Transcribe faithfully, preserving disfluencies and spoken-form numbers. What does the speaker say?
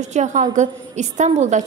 Türkiyə xalqı İstanbuldakı.